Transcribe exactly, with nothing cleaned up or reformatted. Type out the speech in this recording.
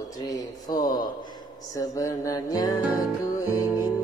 Three, four. Sebenarnya aku ingin.